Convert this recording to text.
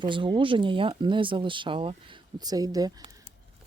Розгалуження я не залишала. Це йде.